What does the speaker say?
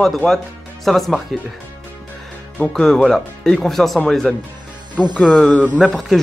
À droite, ça va se marquer. Donc voilà, ayez confiance en moi les amis. Donc n'importe quel